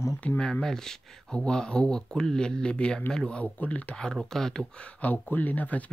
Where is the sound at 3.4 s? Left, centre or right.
Left.